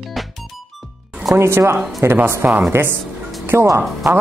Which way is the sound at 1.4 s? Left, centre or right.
Right.